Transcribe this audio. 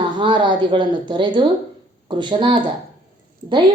ಆಹಾರಾದಿಗಳನ್ನು ತೊರೆದು ಕೃಶನಾದ. ದೈವ.